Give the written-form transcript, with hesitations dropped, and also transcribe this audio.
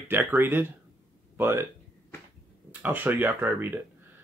Decorated, but I'll show you after I read it.